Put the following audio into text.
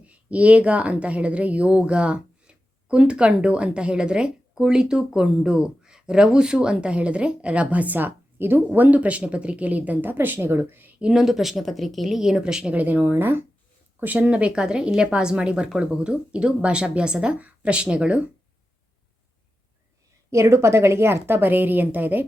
ಏಗ ಅಂತ ಹೇಳಿದ್ರೆ ಯೋಗ, ಕುಂತ್ಕಂಡು ಅಂತ ಹೇಳಿದ್ರೆ ಕುಳಿತುಕೊಂಡು, ರವುಸು ಅಂತ ಹೇಳಿದ್ರೆ ರಭಸ. ಇದು ಒಂದು ಪ್ರಶ್ನೆ ಪತ್ರಿಕೆಯಲ್ಲಿ ಇದ್ದಂಥ ಪ್ರಶ್ನೆಗಳು. ಇನ್ನೊಂದು ಪ್ರಶ್ನೆ ಪತ್ರಿಕೆಯಲ್ಲಿ ಏನು ಪ್ರಶ್ನೆಗಳಿದೆ ನೋಡೋಣ. ಕ್ವಶನ್ನ ಬೇಕಾದರೆ ಇಲ್ಲೇ ಪಾಸ್ ಮಾಡಿ ಬರ್ಕೊಳ್ಬಹುದು. ಇದು ಭಾಷಾಭ್ಯಾಸದ ಪ್ರಶ್ನೆಗಳು. ಎರಡು ಪದಗಳಿಗೆ ಅರ್ಥ ಬರೆಯಿರಿ ಅಂತ ಇದೆ.